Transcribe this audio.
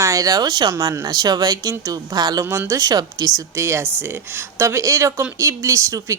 মায়েরাও সমান না, সবাই কিন্তু ভালো মন্দ সব কিছুতেই আছে। তবে এইরকম ইবলিশ রূপী।